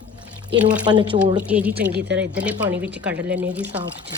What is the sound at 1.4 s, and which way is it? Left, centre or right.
Speech, centre.